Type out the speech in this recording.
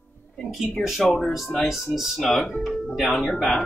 And keep your shoulders nice and snug down your back.